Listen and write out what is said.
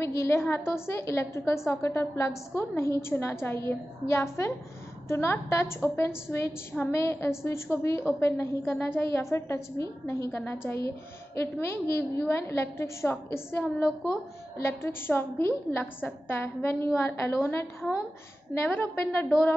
गीले हाथों से इलेक्ट्रिकल सॉकेट और प्लग्स को नहीं छूना चाहिए। या फिर do not touch open switch, हमें स्विच को भी ओपन नहीं करना चाहिए या फिर टच भी नहीं करना चाहिए। It may give you an electric shock, इससे हम लोग को इलेक्ट्रिक शॉक भी लग सकता है। When you are alone at home, never open the door।